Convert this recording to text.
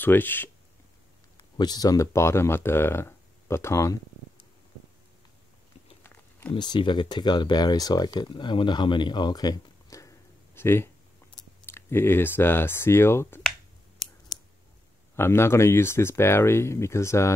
Switch, which is on the bottom of the baton. Let me see if I can take out the battery so I could, I wonder how many. Oh, okay. See? It is sealed. I'm not going to use this battery because